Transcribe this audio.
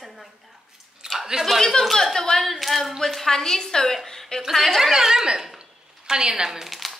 Like that. We even got the one with honey, so it kind of like lemon. Honey and lemon.